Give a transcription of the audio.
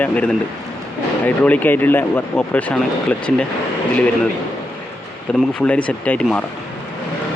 വരുന്നുണ്ട്. ഹൈഡ്രോളിക് ആയിട്ടുള്ള ഓപ്പറേഷനാണ് ക്ലച്ചിന്റെ ഇതിൽ വരുന്നത്. അപ്പോൾ നമുക്ക് ഫുള്ളായിട്ട് സെറ്റായിട്ട് മാറാം.